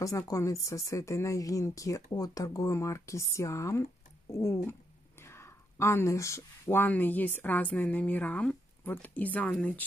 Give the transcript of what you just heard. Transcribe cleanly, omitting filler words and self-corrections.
Познакомиться с этой новинки от торговой марки Сиам. У Анны есть разные номера. Вот из Анны.